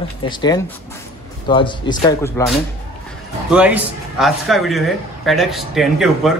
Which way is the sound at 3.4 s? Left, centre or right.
Centre.